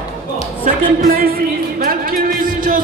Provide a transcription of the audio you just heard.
Second place is Valkyries.